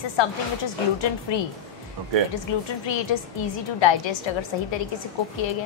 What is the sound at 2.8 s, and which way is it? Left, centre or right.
Speech, left.